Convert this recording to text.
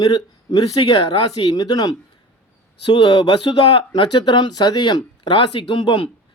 மிருசிக ராசி மிதுனம், வசுதா நட்சத்திரம் சதயம் ராசி கும்பம்.